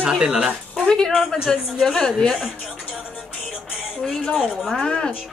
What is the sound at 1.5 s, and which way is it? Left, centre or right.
Speech, centre.